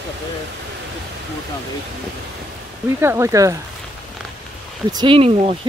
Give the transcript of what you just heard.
Up there, just more foundation. We got like a retaining wall here.